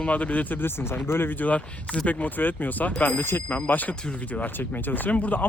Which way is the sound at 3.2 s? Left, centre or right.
Left.